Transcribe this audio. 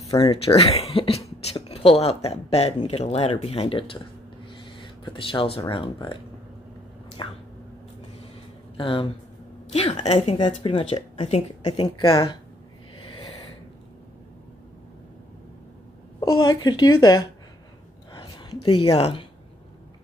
Furniture to pull out that bed and get a ladder behind it to put the shelves around, but yeah. Yeah, I think that's pretty much it. I think, oh, I could do the